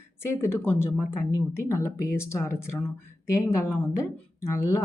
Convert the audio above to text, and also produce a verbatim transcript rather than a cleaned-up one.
சேர்த்துட்டு கொஞ்சமாக தண்ணி ஊற்றி நல்லா பேஸ்ட்டாக அரைச்சிடணும். தேங்காய்லாம் வந்து நல்லா.